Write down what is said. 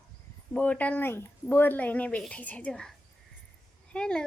Bottle નહીં, બોર લઈને બેઠી છે જો. હેલો.